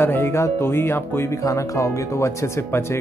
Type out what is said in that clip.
रहेगा तो ही आप कोई भी खाना खाओगे तो वो अच्छे से पचेगा।